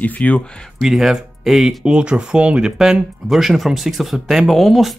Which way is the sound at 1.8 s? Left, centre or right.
Right.